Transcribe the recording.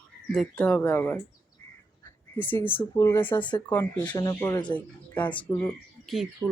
দেখতে হবে আবার। কিছু কিছু ফুল গাছ আছে কনফিউশনে পড়ে যায় গাছগুলো কি ফুল।